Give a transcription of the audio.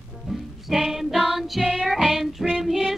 Stand on chair and trim his.